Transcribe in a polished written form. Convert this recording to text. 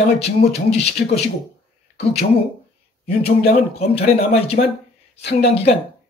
직무 정지시킬 것이고 그 경우 윤 총장은 검찰에 남아있지만 상당 기간